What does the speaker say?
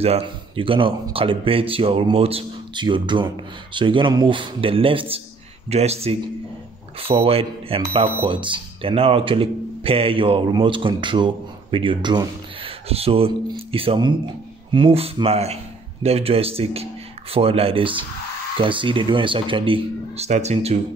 That you're gonna calibrate your remote to your drone. So you're gonna move the left joystick forward and backwards. Then now actually pair your remote control with your drone. So if I move my left joystick forward like this, you can see the drone is actually starting to.